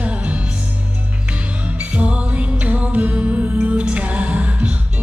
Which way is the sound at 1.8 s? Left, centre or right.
Right.